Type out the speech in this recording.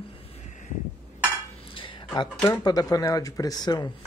A tampa da panela de pressão.